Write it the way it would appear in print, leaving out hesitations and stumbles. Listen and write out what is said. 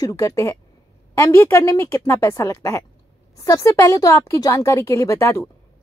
शुरू करते हैं। एमबीए करने में कितना पैसा लगता है? सबसे पहले तो आपकी जानकारी के लिए बता दूं।